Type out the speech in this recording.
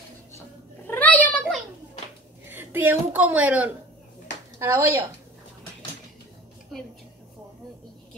Rayo McQueen. Tiene un comerón. Ahora voy yo.